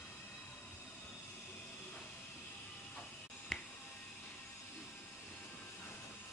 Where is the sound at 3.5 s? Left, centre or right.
Centre.